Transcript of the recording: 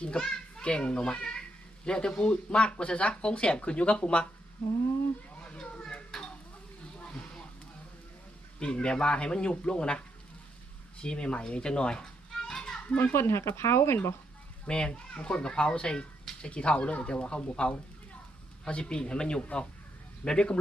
กินกับแกงหน่อไม้ แล้วแต่ผู้มักว่าซั่นซะ ของแซ่บขึ้นอยู่กับผู้มัก อ๋อ ปิ้งแบบว่าให้มันยุบลงอะนะ สีใหม่ๆ จักหน่อย บางคนหากะเผาแม่นบ่? แม่น บางคนก็เผาใส่ขี้เถ้าเลย แต่ว่าเฮาบ่เผา เฮาสิปิ้งให้มันยุบเอา แบบเดียวกับ